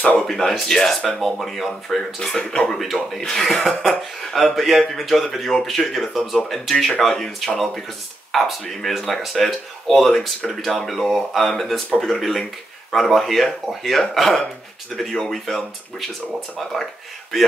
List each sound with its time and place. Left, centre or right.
0.3 s speech: centre
2.8 s speech: centre